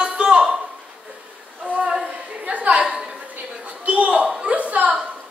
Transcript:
Засох! Ой, я знаю, хто тобі потрібен. Хто? Русал.